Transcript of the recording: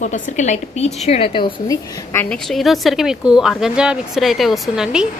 వచ్చేసరికి light peach shade అయితే వస్తుంది. అండ్ నెక్స్ట్ ఇది వచ్చేసరికి మీకు ఆర్గంజా మిక్స్డ్ అయితే వస్తుందండి.